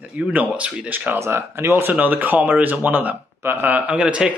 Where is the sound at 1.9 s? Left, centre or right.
Right.